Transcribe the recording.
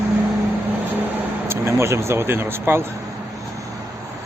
Ми можемо за один розпал.